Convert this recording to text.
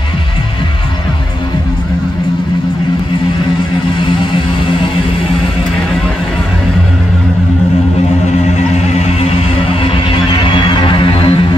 (no speech)